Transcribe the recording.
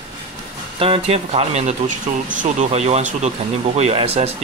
当然，TF 卡里面的读取速度和游玩速度肯定不会有 SSD。